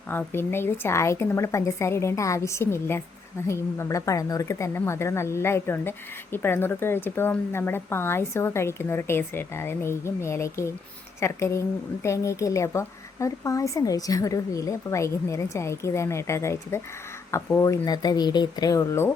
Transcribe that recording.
പിന്നെ ഇത് ചായക്ക് നമ്മൾ പഞ്ചസാര ഇടേണ്ട ആവശ്യമില്ല. ഈ നമ്മളെ പഴനുറുക്ക് തന്നെ മധുരം നല്ലതായിട്ടുണ്ട്. ഈ പഴനുറുക്ക് കഴിച്ചപ്പോൾ നമ്മുടെ പായസമൊക്കെ കഴിക്കുന്ന ഒരു ടേസ്റ്റ് കേട്ടോ. അതായത് നെയ്യും ഏലക്കയും ശർക്കരയും തേങ്ങയൊക്കെ ഇല്ലേ, അപ്പോൾ ഒരു പായസം കഴിച്ച ഒരു ഫീല്. അപ്പോൾ വൈകുന്നേരം ചായക്ക് ഇതാണ് കേട്ടോ കഴിച്ചത്. അപ്പോൾ ഇന്നത്തെ വീഡിയോ ഇത്രയേ ഉള്ളൂ.